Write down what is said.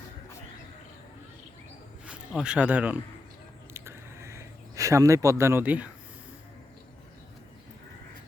অসাধারণ। সামনেই পদ্মা নদী।